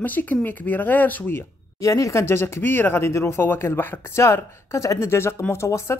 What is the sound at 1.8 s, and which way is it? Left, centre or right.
Speech, left.